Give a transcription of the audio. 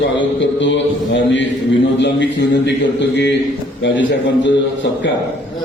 स्वागत करतो आणि विनोदला मीच विनंती करतो की राजेसाहेबांचा सत्कार.